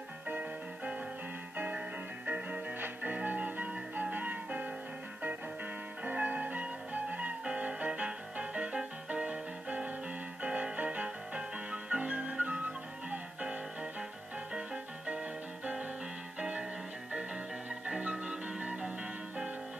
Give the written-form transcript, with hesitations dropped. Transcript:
(no speech)